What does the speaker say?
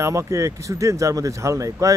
আমাকে কিছু দিন যার মধ্যে ঝাল নাই। কয়